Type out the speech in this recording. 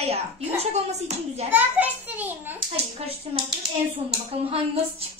Yumuşak olması için güzel. Ben karıştırayım mı? Hayır, karıştırmak yok. En sonunda bakalım hangi nasıl çıktı.